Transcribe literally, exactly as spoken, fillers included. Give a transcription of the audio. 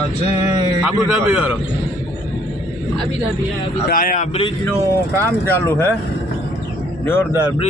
છે. આબુ ધાબી વાળો. Abu Dhabi, હા, અબુ. અહીંયા બ્રિજનું કામ ચાલુ છે, જોરદાર બ્રિજ.